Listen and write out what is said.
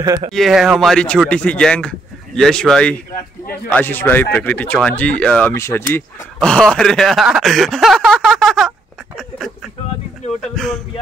ये है हमारी छोटी सी गैंग, यश भाई, आशीष भाई, प्रकृति चौहान जी, अमीषा जी और।